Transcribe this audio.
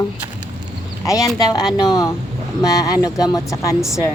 Ayan daw ano, maano gamot sa cancer.